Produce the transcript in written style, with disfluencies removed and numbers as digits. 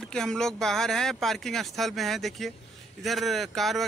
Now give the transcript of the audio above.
के हम लोग बाहर हैं, पार्किंग स्थल में हैं। देखिए इधर कार।